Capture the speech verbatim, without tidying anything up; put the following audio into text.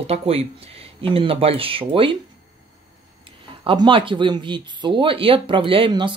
Такой именно большой. Обмакиваем в яйцо и отправляем на